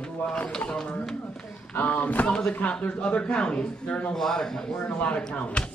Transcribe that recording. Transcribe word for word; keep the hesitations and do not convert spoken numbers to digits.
Luau this summer. Um, some of the coun- there's other counties, they're in a lot of, we're in a lot of counties.